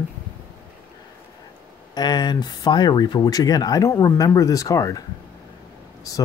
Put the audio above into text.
And Fire Reaper, which again, I don't remember this card. So